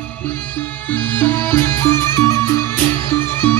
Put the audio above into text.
(no speech)